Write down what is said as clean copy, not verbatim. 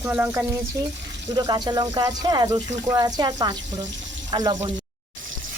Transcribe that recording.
লঙ্কা নিয়েছি, দুটো কাঁচা লঙ্কা আছে, আর রসুন কোয়া আছে, আর পাঁচ ফোড়ন আর লবণ।